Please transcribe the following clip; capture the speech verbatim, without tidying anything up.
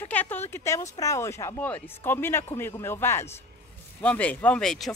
Que é tudo que temos pra hoje, amores. Combina comigo meu vaso? Vamos ver, vamos ver. Deixa eu